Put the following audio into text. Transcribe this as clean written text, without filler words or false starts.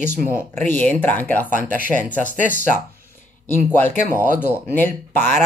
Rientra anche la fantascienza stessa, in qualche modo, nel